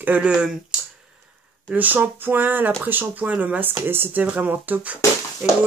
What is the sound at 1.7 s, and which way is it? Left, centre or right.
Speech, right.